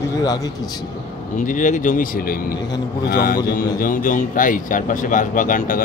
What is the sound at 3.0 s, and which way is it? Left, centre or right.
A man's voice, left.